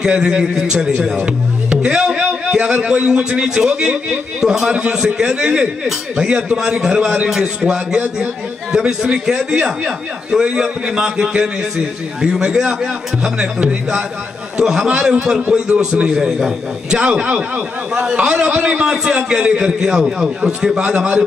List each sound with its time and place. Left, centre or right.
0.0 s a man's voice: centre
10.4 s a man's voice: centre
17.0 s a man's voice: right